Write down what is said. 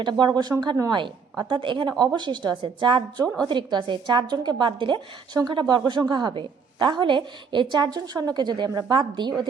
এটা বর্গ সংখ্যা নয়, অর্থাৎ এখানে অবশিষ্ট আছে 4 জন অতিরিক্ত আছে, 4 জনকে বাদ দিলে সংখ্যাটা বর্গ সংখ্যা হবে। তাহলে এই 4 জন সৈন্যকে যদি আমরা বাদ দিই,